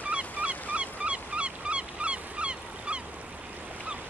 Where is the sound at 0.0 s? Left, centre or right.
Right.